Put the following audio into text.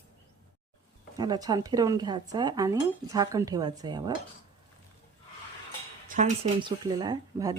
याला छान फिरवून घ्यायचं आहे आणि झाकण ठेवायचं आहे यावर. छान सेंट सुटलेला आहे भाजी.